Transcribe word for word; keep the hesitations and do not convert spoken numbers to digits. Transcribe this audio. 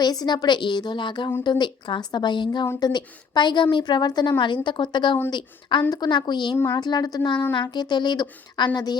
వేసినప్పుడే ఏదోలాగా ఉంటుంది, కాస్త భయంగా ఉంటుంది. పైగా మీ ప్రవర్తన మరింత కొత్తగా ఉంది. అందుకు నాకు ఏం మాట్లాడుతున్నానో నాకే తెలియదు అన్నది.